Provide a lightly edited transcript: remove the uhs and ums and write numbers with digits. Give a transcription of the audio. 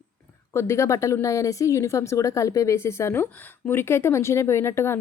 కొద్దిగా బట్టలు ఉన్నాయనేసి యూనిఫామ్స్ కూడా కలిపే వేసేసాను. మురికి అయితే మంచిగానే పోయినట్టుగా.